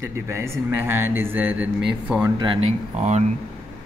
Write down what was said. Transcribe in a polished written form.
The device in my hand is a Redmi phone running on